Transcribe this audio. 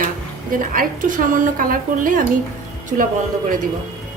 যেন আরেকটু সামান্য কালার করলে আমি চুলা বন্ধ করে দিব।